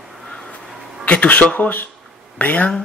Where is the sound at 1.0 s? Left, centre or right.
Left.